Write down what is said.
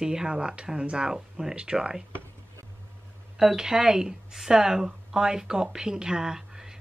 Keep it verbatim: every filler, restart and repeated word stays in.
See how that turns out when it's dry. Okay, so I've got pink hair.